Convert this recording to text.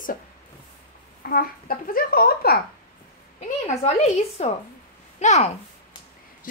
Ah, dá pra fazer roupa. Meninas, olha isso. Não.